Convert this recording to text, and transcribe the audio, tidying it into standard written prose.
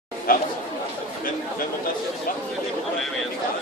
Ja. Wenn wir das jetzt machen, die Probleme jetzt.